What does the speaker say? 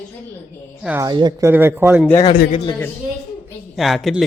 હા, એક ફેરી ભાઈ ખોલીને દેખાડશે કેટલી કેટલી. હા, કેટલી.